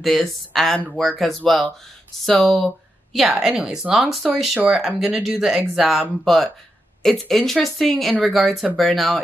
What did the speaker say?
This and work as well. So yeah, anyways, long story short, I'm gonna do the exam, but it's interesting in regard to burnout.